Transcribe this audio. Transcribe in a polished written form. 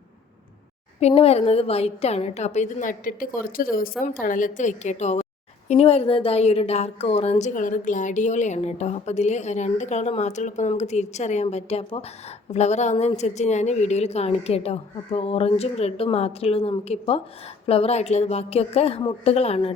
പിന്നെ വരുന്നത് വൈറ്റാണ് കേട്ടോ. അപ്പോൾ ഇത് നട്ടിട്ട് കുറച്ച് ദിവസം തണലത്ത് വെക്കുക കേട്ടോ. ഇനി വരുന്നത് ഈ ഒരു dark orange colour ഗ്ലാഡിയോലയാണ് കേട്ടോ. അപ്പോൾ ഇതിൽ രണ്ട് കളർ മാത്രമേ ഇപ്പോൾ നമുക്ക് തിരിച്ചറിയാൻ പറ്റുക. അപ്പോൾ ഫ്ലവർ ആവുന്നതനുസരിച്ച് ഞാൻ വീഡിയോയിൽ കാണിക്കാം കേട്ടോ. അപ്പോൾ ഓറഞ്ചും റെഡും മാത്രമേ ഉള്ളൂ നമുക്കിപ്പോൾ ഫ്ലവർ ആയിട്ടുള്ളത്, ബാക്കിയൊക്കെ മുട്ടുകളാണ്.